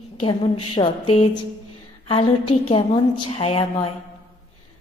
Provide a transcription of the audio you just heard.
কেমন সতেজ, আলোটি কেমন ছায়াময়।